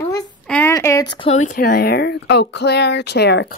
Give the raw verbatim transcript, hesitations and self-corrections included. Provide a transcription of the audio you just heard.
And it's Chloe Claire. Oh, Claire Chair.